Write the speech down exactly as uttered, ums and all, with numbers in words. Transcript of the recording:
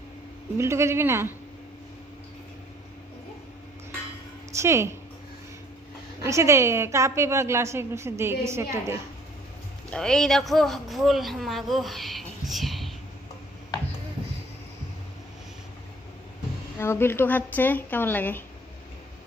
বিল্টুকে দিবি না? ছি, এসে দে, কাপে বা গ্লাসে গ্লাসে দে, কিছু একটা দে। তো এই দেখো ঘোল, মাগো। দেখো বিল্টু খাচ্ছে, কেমন লাগে?